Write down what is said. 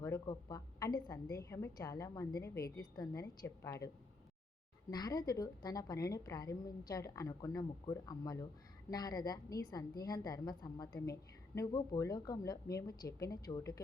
ఎవరు గొప్ప అనే సందేహమే చాలామందిని వేధిస్తోందని చెప్పాడు. నారదుడు తన పనిని ప్రారంభించాడు అనుకున్న ముగ్గురు అమ్మలు, నారదా, నీ సందేహం ధర్మసమ్మతమే. నువ్వు భూలోకంలో మేము చెప్పిన చోటుకి.